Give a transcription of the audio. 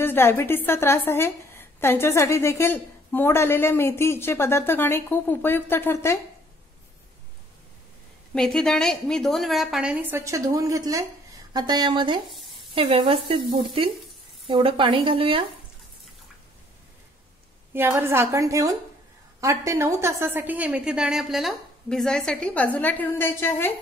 डायबिटीसचा त्रास आहे त्यांच्यासाठी देखील मोड आलेल्या मेथीचे पदार्थ खाणे खूप उपयुक्त ठरते. मेथीदाणे मी 2 वेळा पाण्याने स्वच्छ धुवून घेतले. आता यामध्ये हे व्यवस्थित बुडतील एवढं पाणी घालूया. यावर झाकण ठेवून 8 ते 9 तासासाठी हे मेथीदाणे आपल्याला भिजायसाठी बाजूला ठेवून द्यायचे आहे.